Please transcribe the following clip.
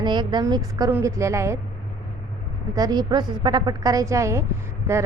आणि एकदम मिक्स करून घेतलेलं आहे. तर ही प्रोसेस पटापट करायची आहे. तर.